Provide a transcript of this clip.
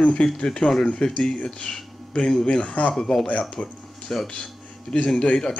150 to 250, it's been within half a volt output. So it is indeed a